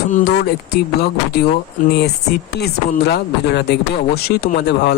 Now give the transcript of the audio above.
সুন্দর একটি blog video নিয়ে এসেছি। প্লিজ বন্ধুরা, ভিডিওটা দেখবে, অবশ্যই তোমাদের ভালো।